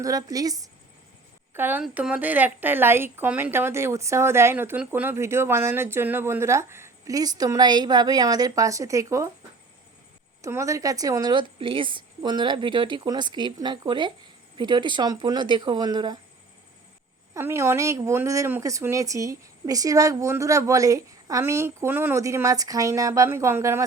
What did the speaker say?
বন্ধুরা প্লিজ, কারণ তোমাদের একটা লাইক কমেন্ট আমাদের উৎসাহ দেয় নতুন কোনো ভিডিও বানানোর জন্য। বন্ধুরা প্লিজ তোমরা এইভাবেই আমাদের পাশে থেকো। তোমাদের কাছে অনুরোধ, প্লিজ বন্ধুরা ভিডিওটি কোনো স্কিপ না করে ভিডিওটি সম্পূর্ণ দেখো। বন্ধুরা, আমি অনেক বন্ধুদের মুখে শুনেছি, বেশিরভাগ বন্ধুরা বলে আমি কোনো নদীর মাছ খাই না বা আমি গঙ্গার মাছ।